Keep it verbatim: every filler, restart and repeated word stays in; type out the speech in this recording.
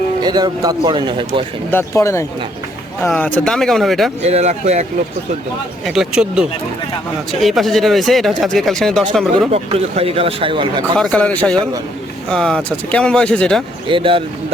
এটার দাঁত পড়েনি ভাই, বয়স হয়নি। দাঁত পড়ে নাই? না। আচ্ছা, দামে কেমন হবে এটা? এটা লাগবে এক লক্ষ চোদ্দ। এক লাখ চোদ্দো। আচ্ছা, এই পাশে যেটা রয়েছে এটা হচ্ছে আজকে কালেকশনের দশ নম্বর গরু। টকটকে খয়েরি কালার সাইওয়াল ভাই। খড় কালারের সাইওয়াল। আচ্ছা আচ্ছা, কেমন বয়স হয়েছে এটা? এটার?